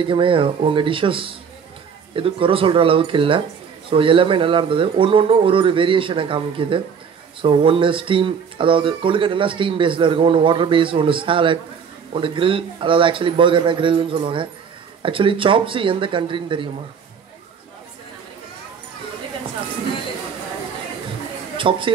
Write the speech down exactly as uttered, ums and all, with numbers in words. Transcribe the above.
வரைக்குமே உங்கள் டிஷ்ஷஸ் எதுவும் குறை சொல்கிற அளவுக்கு இல்லை. ஸோ எல்லாமே நல்லா இருந்தது. ஒன்று ஒன்றும் ஒரு ஒரு வேரியேஷனை காமிக்குது. ஸோ ஒன்று ஸ்டீம், அதாவது கொழுக்கட்டைனா ஸ்டீம் பேஸில் இருக்கும், ஒன்று வாட்டர் பேஸ், ஒன்று சாலட், ஒன்று கிரில், அதாவது ஆக்சுவலி பர்கர்னா கிரில்னு சொல்லுவாங்க. ஆக்சுவலி சாப்ஸி எந்த கண்ட்ரின்னு தெரியுமா? சாப்ஸி.